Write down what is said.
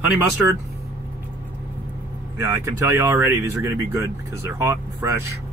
Honey mustard. Yeah, I can tell you already these are going to be good because they're hot and fresh.